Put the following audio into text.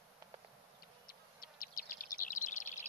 (no speech)